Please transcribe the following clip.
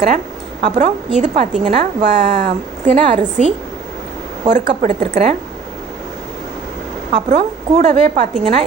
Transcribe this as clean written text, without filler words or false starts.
அப்புறம் இது பார்த்திங்கன்னா தினை அரிசி ஒரு கப் எடுத்துருக்கிறேன். அப்புறம் கூடவே பார்த்திங்கன்னா